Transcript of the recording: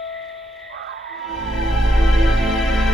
(no speech)